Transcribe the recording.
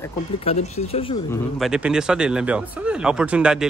É complicado, ele precisa de ajuda. Uhum. Vai depender só dele, né, Biel? Só dele, a oportunidade dele.